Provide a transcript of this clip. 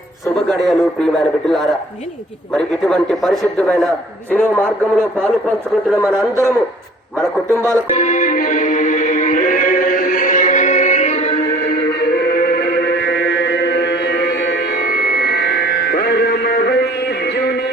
శుభగడియలు ప్రియమైన బిడ్డలారా. మరి ఇటువంటి పరిశుద్ధమైన శిలువ మార్గంలో పాలు పంచుకుంటున్న మన అందరము మన కుటుంబాలకు పరమ వైద్యుని.